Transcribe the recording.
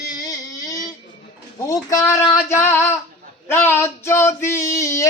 বুকা রাজা রাজ্য দিয়ে।